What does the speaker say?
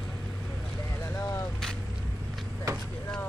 Lek lah, Long. Tak sikit lah.